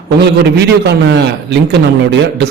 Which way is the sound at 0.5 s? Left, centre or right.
Right.